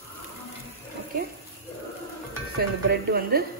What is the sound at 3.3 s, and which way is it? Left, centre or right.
Speech, right.